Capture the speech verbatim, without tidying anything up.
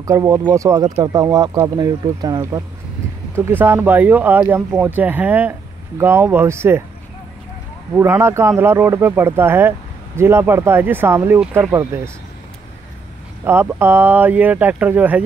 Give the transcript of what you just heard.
कर बहुत बहुत स्वागत करता हूं आपका अपने यूट्यूब चैनल पर। तो किसान भाइयों, आज हम पहुंचे हैं गांव भविष्य, बुढ़ाना कांधला रोड पे पड़ता है, जिला पड़ता है जी शामली, उत्तर प्रदेश। आप आ, ये ट्रैक्टर जो है जी।